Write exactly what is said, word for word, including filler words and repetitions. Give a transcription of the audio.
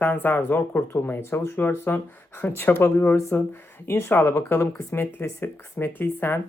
Zar zor kurtulmaya çalışıyorsun, çabalıyorsun. İnşallah bakalım kısmetli, kısmetliysen.